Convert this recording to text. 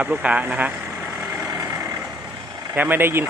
ลูกค้านะฮะ แค่ไม่ได้ยิน